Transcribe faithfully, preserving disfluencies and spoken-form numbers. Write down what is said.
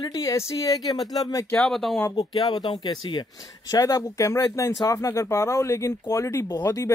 Quality ऐसी है कि मतलब मैं क्या बताऊं आपको, क्या बताऊं कैसी है। शायद आपको कैमरा इतना इंसाफ ना कर पा रहा हो, लेकिन क्वालिटी बहुत ही।